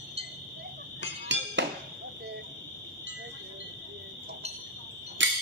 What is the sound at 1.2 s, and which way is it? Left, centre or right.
Music, right.